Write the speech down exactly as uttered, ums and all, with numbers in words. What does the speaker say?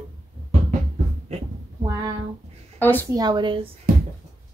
Wow. I see how it is.